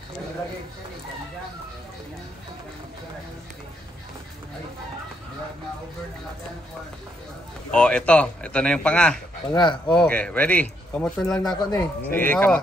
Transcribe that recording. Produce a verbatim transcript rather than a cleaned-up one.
Oh, ito. Ito na yung panga. Panga, oh. Okay, ready? Kamuton lang nako ni. Sige, kamot.